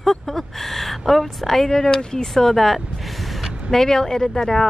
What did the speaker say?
Oops, I don't know if you saw that. Maybe I'll edit that out.